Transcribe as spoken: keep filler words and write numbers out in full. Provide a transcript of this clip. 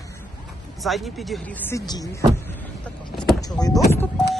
Задній підігрів сидінь. Також безключовий доступ.